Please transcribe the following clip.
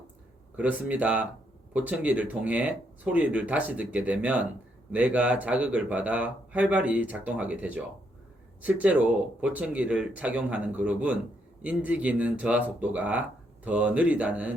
그렇습니다. 보청기를 통해 소리를 다시 듣게 되면 뇌가 자극을 받아 활발히 작동하게 되죠. 실제로 보청기를 착용하는 그룹은 인지기능 저하 속도가 더 느리다는